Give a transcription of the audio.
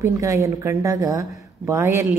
ಉಪ್ಪಿನಕಾಯಿಯನ್ನು ಕಂಡಾಗ ಬಾಯಲ್ಲಿ.